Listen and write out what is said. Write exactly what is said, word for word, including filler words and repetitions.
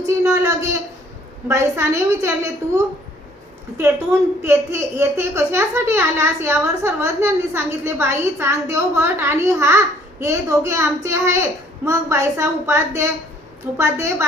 न लगे. बाईसाने विचारले, तू तेथून तेथे येथे कशासाठी आलास? यावर सर्वज्ञांनी सांगितले, बाई, चांगदेव भट आणि हा हे दोघे आमचे आहेत. मग बाईसा उपाध्याय उपाध्याय.